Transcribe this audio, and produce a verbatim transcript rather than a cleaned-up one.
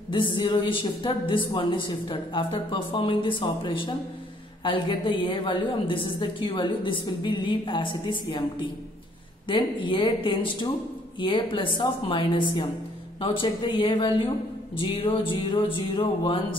This zero is shifted, this one is shifted. After performing this operation, I'll get the A value and this is the Q value. This will be leave as it is empty. Then A tends to A plus of minus M. Now check the A value, zero zero zero one.